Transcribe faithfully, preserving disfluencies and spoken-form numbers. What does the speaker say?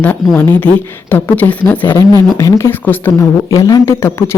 నువ్వు అనేది? తప్పు చేసిన శరణ్యను వెనకేసుకొస్తున్నావు. ఎలాంటి తప్పు?